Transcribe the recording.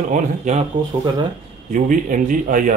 On है, यहाँ आपको शो कर रहा है UVMGIR।